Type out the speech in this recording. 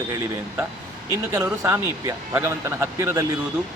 ಹೇಳಿವೆ ಅಂತ. ಇನ್ನು ಕೆಲವರು ಸಾಮೀಪ್ಯ, ಭಗವಂತನ ಹತ್ತಿರದಲ್ಲಿರುವುದು.